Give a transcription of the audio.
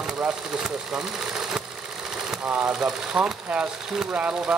The rest of the system. The pump has two rattle